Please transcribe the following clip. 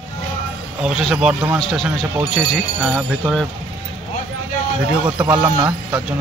অবশেষে বর্ধমান স্টেশন এসে পৌঁছেছি। ভেতরে ভিডিও করতে পারলাম না, তার জন্য।